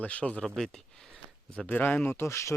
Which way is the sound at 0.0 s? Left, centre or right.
Left.